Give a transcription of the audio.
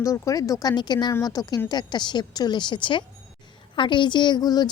করে দোকানে কেনার মতো কিন্তু একটা শেপ চলে এসেছে। আর এই যে এগুলো।